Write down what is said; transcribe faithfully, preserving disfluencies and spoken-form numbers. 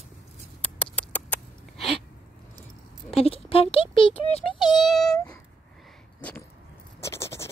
Patty cake, patty cake, baker's man.